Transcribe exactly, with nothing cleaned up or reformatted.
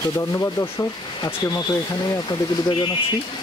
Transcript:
তো ধন্যবাদ দর্শক, আজকের মতো এখানেই আপনাদেরকে বিদায় জানাচ্ছি।